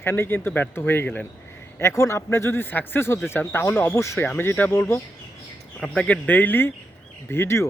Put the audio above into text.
এখানেই কিন্তু ব্যর্থ হয়ে গেলেন। এখন আপনি যদি সাকসেস হতে চান তাহলে অবশ্যই আমি যেটা বলবো, আপনাকে ডেইলি ভিডিও।